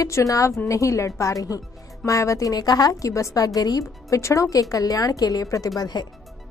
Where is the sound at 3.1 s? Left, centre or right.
Left.